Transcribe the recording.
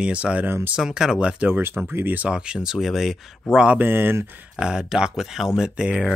Items, some kind of leftovers from previous auctions. So we have a Robin, Doc with helmet there.